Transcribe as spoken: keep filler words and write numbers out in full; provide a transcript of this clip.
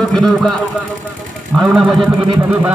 Giddy का और वजह से।